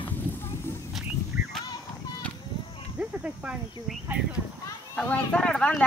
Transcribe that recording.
दिसत आहे पाणी तिथं? चराड बांधला.